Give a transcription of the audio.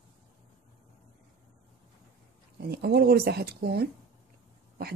يعني أول غرزة حتكون.